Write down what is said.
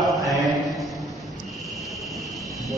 And.